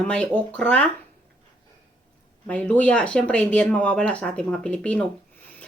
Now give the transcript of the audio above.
May okra, may luya. Siyempre, hindi yan mawawala sa ating mga Pilipino.